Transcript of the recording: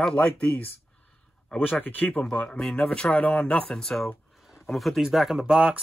I like these. I wish I could keep them, but I mean, never tried on nothing. So I'm gonna put these back in the box.